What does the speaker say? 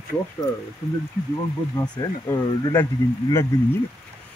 Comme d'habitude devant le bois de Vincennes, le lac de Ménil.